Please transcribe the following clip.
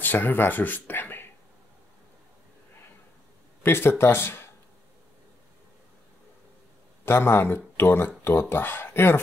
Se hyvä systeemi. Pistetään tämä nyt tuonne.